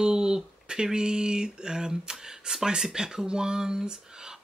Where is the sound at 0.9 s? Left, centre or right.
Right.